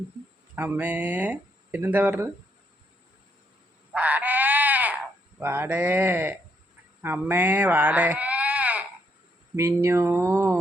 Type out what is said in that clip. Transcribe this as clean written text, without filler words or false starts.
അമ്മേ. പിന്നെന്താ പറഞ്ഞത്? വാടേ അമ്മേ വാടേ മിന്നു.